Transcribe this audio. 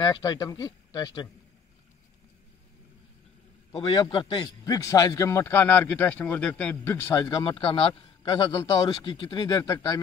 Next item की testing. तो भाई अब करते हैं इस बिग साइज के मटका अनार की टेस्टिंग और देखते हैं बिग साइज का मटका अनार कैसा चलता है और इसकी कितनी देर तक टाइमिंग।